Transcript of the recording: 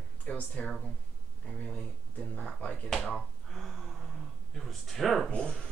It was terrible. I really did not like it at all. It was terrible.